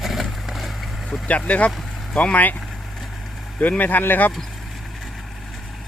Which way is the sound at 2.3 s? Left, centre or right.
Left.